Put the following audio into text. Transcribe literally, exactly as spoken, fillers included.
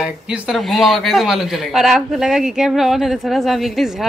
किस तरफ घुमा हुआ कैसे मालूम चलेगा? और आपको लगा कि कैमरा ऑन है तो थोड़ा सा हम इंग्लिश झाड़।